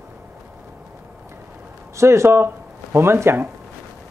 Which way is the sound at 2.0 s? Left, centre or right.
Right.